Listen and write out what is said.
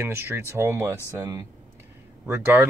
In the streets homeless, and regardless.